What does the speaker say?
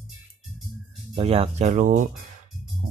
เราอยากจะรู้